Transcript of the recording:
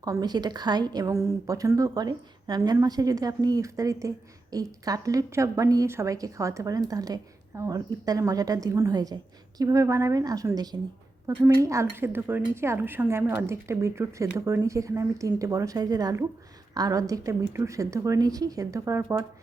কম বেশি এটা খায় এবং পছন্দও করে। রমজান মাসে যদি আপনি ইফতারিতে এই কাটলেট চপ বানিয়ে সবাইকে খাওয়াতে পারেন, তাহলে ইফতারের মজাটা দ্বিগুণ হয়ে যায়। কীভাবে বানাবেন আসুন দেখে নিই। প্রথমেই আলু সেদ্ধ করে নিয়েছি। আলুর সঙ্গে আমি অর্ধেকটা বিটরুট সেদ্ধ করে নিয়েছি। এখানে আমি 3টে বড় সাইজের আলু আর অর্ধেকটা বিটরুট সেদ্ধ করে নিয়েছি। সেদ্ধ করার পর